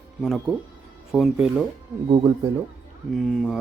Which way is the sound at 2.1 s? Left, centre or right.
Right.